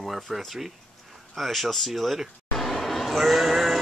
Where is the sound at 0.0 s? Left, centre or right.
Centre.